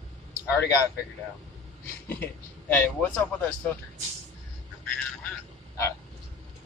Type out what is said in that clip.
I already got it figured out. Hey, what's up with those filters? It'll be here in a minute. All right.